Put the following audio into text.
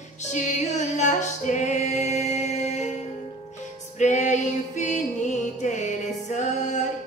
Și îl aștept spre infinitele zări.